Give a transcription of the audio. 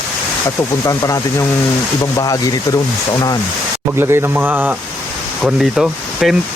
At pupuntahan pa natin yung ibang bahagi nito doon sa unahan. Maglagay ng mga kon dito, tent.